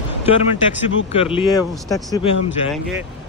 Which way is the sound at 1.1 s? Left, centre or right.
Centre.